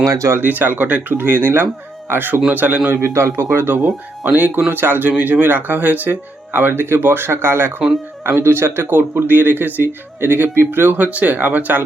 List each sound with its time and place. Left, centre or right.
0.0 s speech: right
0.3 s speech: right
2.9 s speech: right
4.3 s speech: right